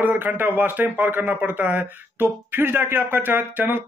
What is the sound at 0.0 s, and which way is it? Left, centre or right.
Speech, right.